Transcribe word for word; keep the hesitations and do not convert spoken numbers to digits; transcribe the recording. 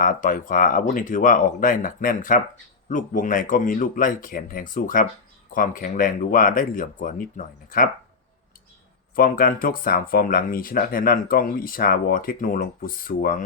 ต่อยขวาอาวุธนี่ถือว่าออกได้หนักแน่นครับ ลูกวงในก็มีลูกไล่แขนแทงสู้ครับ ความแข็งแรงดูว่าได้เหลื่อมกว่านิดหน่อยนะครับ ฟอร์มการชก สาม ฟอร์มหลังมีชนะคะแนนนั่นก้องวิชาวอเทคโนลงปุดสวง